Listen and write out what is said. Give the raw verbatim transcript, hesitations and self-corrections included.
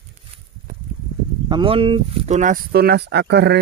Namun tunas-tunas akar.